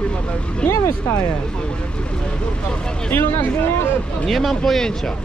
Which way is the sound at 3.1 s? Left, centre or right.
Left.